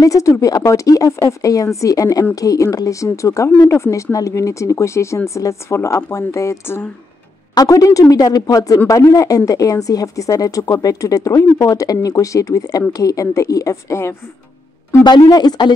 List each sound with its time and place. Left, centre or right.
0.0 s speech: left
15.0 s speech: left